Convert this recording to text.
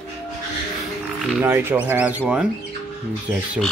Nigel has one. He's so